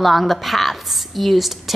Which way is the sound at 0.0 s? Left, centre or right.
Centre.